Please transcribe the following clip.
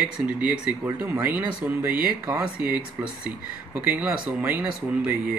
X into dx equal to minus 1 by a cos ax plus c. ஓகேங்களா? So minus 1 by a.